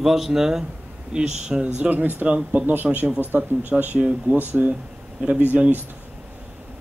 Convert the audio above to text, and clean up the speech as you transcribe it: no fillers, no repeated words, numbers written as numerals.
Ważne, iż z różnych stron podnoszą się w ostatnim czasie głosy rewizjonistów.